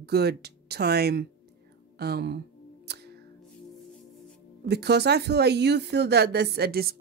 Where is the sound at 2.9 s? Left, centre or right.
Right.